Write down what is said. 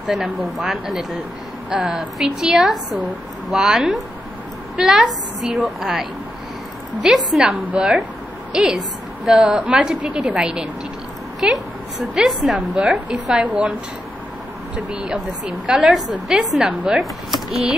The number 1 a little prettier. So 1 plus 0i. This number is the multiplicative identity. Okay, so this number, if I want to be of the same color, so this number is